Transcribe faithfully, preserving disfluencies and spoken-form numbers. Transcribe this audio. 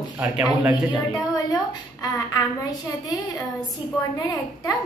আর কেমন লাগছে জানিও। ভিডিওটা হলো আমার সাথে শ্রীপর্ণার একটা।